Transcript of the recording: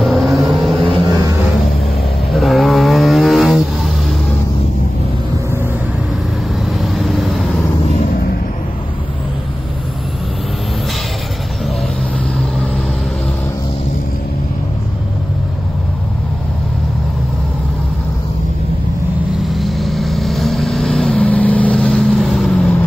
(no speech)